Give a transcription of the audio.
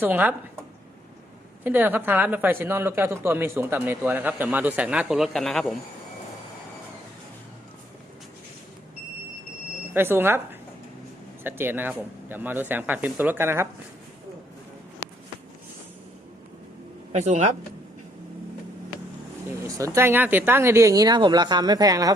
สูงครับ เช่นเดิมครับทางร้านเป็นไฟซีนอนลูกแก้วทุกตัวมีสูงต่ำในตัวนะครับจะมาดูแสงหน้าตัวรถกันนะครับผม ไฟสูงครับ ชัดเจนนะครับผมเดี๋ยวมาดูแสงผ่านฟิล์มตัวรถกันนะครับ ไฟสูงครับ สนใจงานติดตั้งไอเดียอย่างนี้นะผมราคาไม่แพงนะครับ